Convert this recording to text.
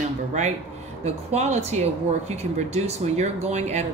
Number, right? The quality of work you can produce when you're going at a